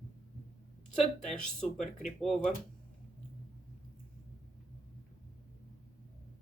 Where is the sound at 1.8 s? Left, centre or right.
Left.